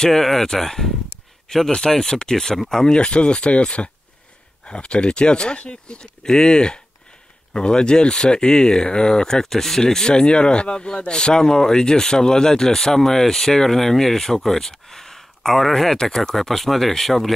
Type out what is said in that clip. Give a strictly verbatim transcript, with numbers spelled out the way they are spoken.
Это все достанется птицам. А мне что достается? Авторитет и владельца, и э, как-то селекционера, самого, единственного обладателя самой северной в мире шелковицы. А урожай-то какой, посмотри, все, блядь.